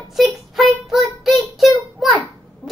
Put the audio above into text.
6, 5, 4, 3, 2, 1.